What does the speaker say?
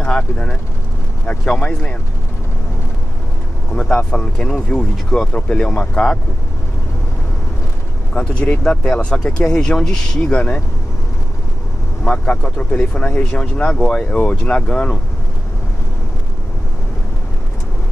Rápida, né? Aqui é o mais lento. Como eu tava falando, quem não viu o vídeo que eu atropelei o macaco, canto direito da tela. Só que aqui é a região de Shiga, né? O macaco que eu atropelei foi na região de Nagoya, ou de Nagano.